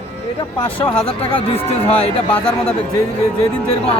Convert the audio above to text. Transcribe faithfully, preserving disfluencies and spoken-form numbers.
এটা পাঁচশো হাজার টাকা ডিস্টেন্স হয়, এটা বাজার মোতাবেক যে যেদিন যেরকম।